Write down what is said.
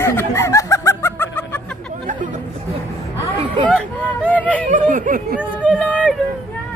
Diyos ko, Lord!